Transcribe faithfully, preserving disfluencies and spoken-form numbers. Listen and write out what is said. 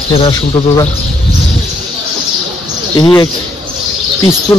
সেরা সুব্রতদা, এই এক পিসফুল।